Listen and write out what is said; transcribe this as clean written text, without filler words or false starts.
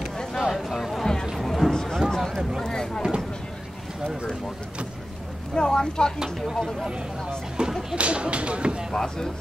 No, I'm talking to you, holding on someone else. Bosses?